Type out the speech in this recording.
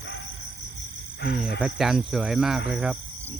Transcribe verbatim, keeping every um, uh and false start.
นี่พระจันทร์สวยมากเลยครับ